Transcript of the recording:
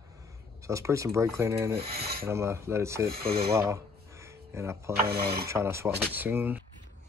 So I sprayed some brake cleaner in it, and I'm gonna let it sit for a little while. And I plan on trying to swap it soon.